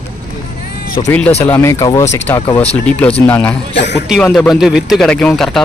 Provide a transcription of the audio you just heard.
So fielders எல்லாமே covers, extra கவர்ஸில் டீப்பில் வச்சுருந்தாங்க. So குத்தி வந்த பந்து வித்து கிடைக்கும், கரெக்டாக.